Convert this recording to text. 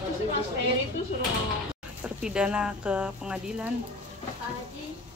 Terpidana ke pengadilan.